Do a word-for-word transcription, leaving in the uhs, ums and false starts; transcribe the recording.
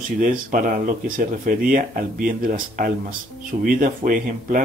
Lucidez para lo que se refería al bien de las almas. Su vida fue ejemplar.